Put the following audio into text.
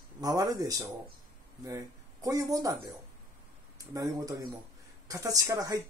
回るでしょ。ね。こういうもんなんだよ。何事にも。形から入っ